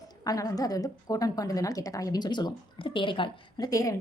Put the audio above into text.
அதனால வந்து அது வந்து கோட்டான் உட்கார்ந்ததுனால கெட்ட காய் அப்படின்னு சொல்லி சொல்லுவோம். அடுத்து தேரைக்காய். அந்த தேரை வந்து.